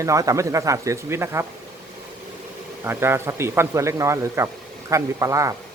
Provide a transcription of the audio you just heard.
น้อยๆแต่ไม่ถึงกับเสียชีวิตนะครับ อาจจะสติฟั่นเฟือนเล็กน้อยหรือกับขั้นวิปลาส